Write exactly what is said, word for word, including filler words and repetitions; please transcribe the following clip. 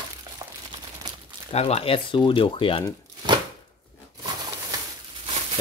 Các loại ét u điều khiển.